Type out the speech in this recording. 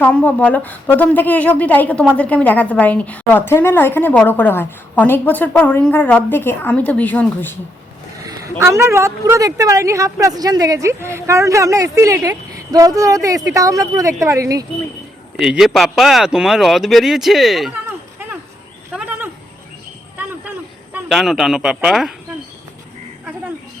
সম্ভব বলো? প্রথম থেকে শেষ অবধি তাই তোমাদেরকে আমি দেখাতে পারিনি। রথের মেলা এখানে বড় করে হয়। অনেক বছর পর হরিণঘাটার রথ দেখে আমি তো ভীষণ খুশি। আমরা রথ পুরো দেখতে পারিনি, হাফ প্রসেশন দেখেছি, কারণ আমরা এসছি লেটে, দৌড়তে দৌড়তে এসছি, তাও আমরা পুরো দেখতে পারিনি। এই যে পাপা, তোমার রথ বেরিয়েছে। টানো টানো পাপা। আচ্ছা।